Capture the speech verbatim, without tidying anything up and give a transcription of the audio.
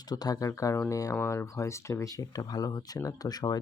থাকার কারণে আমার ভয়েসটা বেশি একটা ভালো হচ্ছে না, তো সবাই।